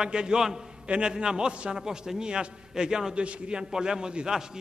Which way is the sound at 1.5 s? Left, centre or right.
Right.